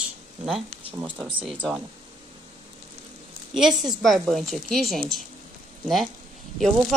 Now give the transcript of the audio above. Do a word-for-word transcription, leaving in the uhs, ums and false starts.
né? Deixa eu mostrar pra vocês, olha. E esses barbantes aqui, gente, né? Eu vou fazer.